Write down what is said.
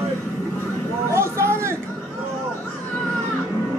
Oh, Sonic!